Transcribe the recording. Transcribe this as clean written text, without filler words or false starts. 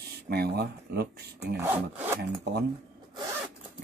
Mewah, lux. Ini ada tempat handphone.